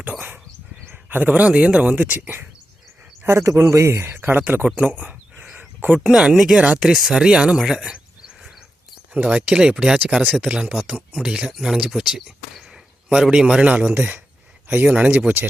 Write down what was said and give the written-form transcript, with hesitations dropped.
அதுக்கப்புறம் அந்த இயந்திரம் வந்துச்சு. அறுத்து கொண்டு போய் களத்தில் கொட்டினோம். கொட்டின அன்றைக்கே ராத்திரி சரியான மழை. அந்த வக்கீலை எப்படியாச்சும் கரை சேர்த்துடலான்னு பார்த்தோம், முடியல, நனைஞ்சு போச்சு. மறுபடியும் மறுநாள் வந்து ஐயோ நனைஞ்சு போச்சு.